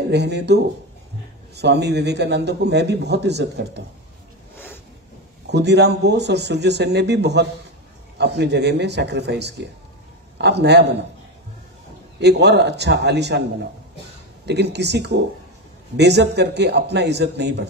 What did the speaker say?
रहने दो। स्वामी विवेकानंद को मैं भी बहुत इज्जत करता हूं। खुदीराम बोस और सूर्य सेन ने भी बहुत अपनी जगह में सैक्रिफाइस किया। आप नया बनाओ, एक और अच्छा आलीशान बनाओ, लेकिन किसी को बेइज्जत करके अपना इज्जत नहीं बढ़ता।